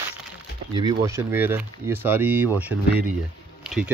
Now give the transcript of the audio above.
ये भी wash and where है, ये सारी wash and where ही है, ठीक है।